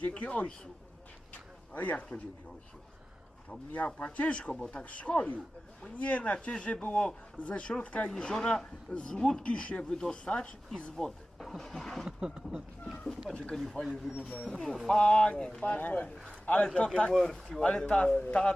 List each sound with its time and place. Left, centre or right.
0.0 s speech: left
1.3 s a sound: left
3.7 s speech: left
8.1 s speech: centre
10.9 s speech: centre
12.0 s speech: centre
13.8 s speech: left
14.4 s speech: centre
14.8 s a man's voice: centre
17.1 s speech: centre; by 18.5 s left